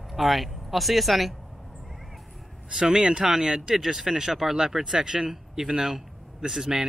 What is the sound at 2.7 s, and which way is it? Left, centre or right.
Speech, right.